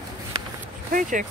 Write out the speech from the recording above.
Paycheck.